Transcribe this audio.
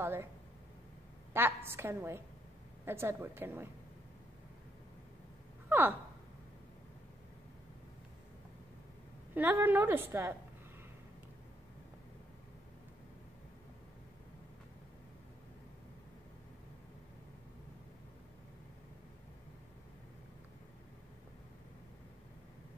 Father. That's Kenway. That's Edward Kenway. Huh. Never noticed that.